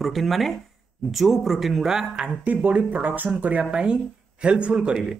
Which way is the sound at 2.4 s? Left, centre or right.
Right.